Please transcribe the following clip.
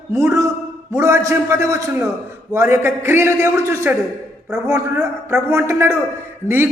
3వ అధ్యాయం 10వ వచనంలో వారి యొక్క క్రియలు దేవుడు చూశాడు. ప్రభు అంటున్నాడు, నీ